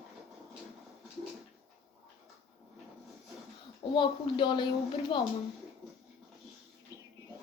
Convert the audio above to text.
O kurde, ale ją oberwałem.